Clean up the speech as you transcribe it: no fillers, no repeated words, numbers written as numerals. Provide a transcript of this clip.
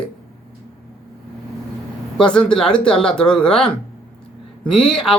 வசனத்தில் அடுத்து அல்லாஹ் தொடர்கிறான், நீ.